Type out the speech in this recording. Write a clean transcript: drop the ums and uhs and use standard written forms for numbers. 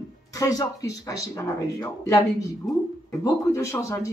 Trésor qui se cachait dans la région, l'abbé Bigou, et beaucoup de choses à dire.